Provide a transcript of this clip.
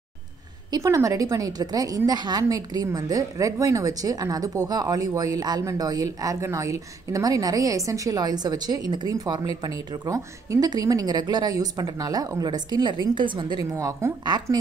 இப்போ நம்ம ரெடி பண்ணிட்டு இருக்கிற இந்த ஹேண்ட்மேட் க்ரீம் வந்து ரெட் ஒயினை வச்சு அண்ட் அது போக olive oil, almond oil, argan oil இந்த மாதிரி நிறைய எசென்ஷியல் ஆயில்ஸை வச்சு இந்த க்ரீம் ஃபார்முலேட் பண்ணிட்டு இருக்கிறோம். இந்த க்ரீமை நீங்கள் ரெகுலராக யூஸ் பண்ணுறதுனால உங்களோட ஸ்கின்ல ரிங்கிள்ஸ் வந்து ரிமூவ் ஆகும், ஆக்னே.